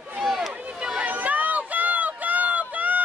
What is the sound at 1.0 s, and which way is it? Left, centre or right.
Run, right.